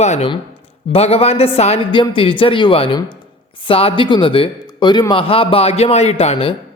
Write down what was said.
ഭഗവാന്റെ സാന്നിധ്യം തിരിച്ചറിയുവാനും സാധിക്കുന്നത് ഒരു മഹാഭാഗ്യമായിട്ടാണ്.